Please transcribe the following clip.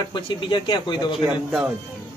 પછી બીજા ક્યાં કોઈ પછી દવાખાને? અમદાવાદ.